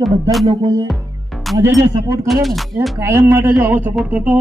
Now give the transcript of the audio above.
બધા જ લોકોએ આજે જે સપોર્ટ કર્યો ને, એ કાયમ માટે જો આવો સપોર્ટ કરતા હોય.